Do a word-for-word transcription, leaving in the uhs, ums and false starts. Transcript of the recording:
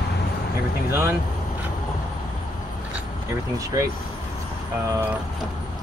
Everything's on. Everything's straight. Uh,